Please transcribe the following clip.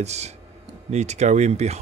Need to go in behind.